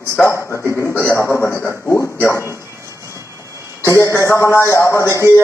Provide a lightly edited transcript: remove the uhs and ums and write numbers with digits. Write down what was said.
इसका प्रतिबिंब यहाँ पर बनेगा 2F। ठीक है, कैसा बना है यहाँ पर देखिए।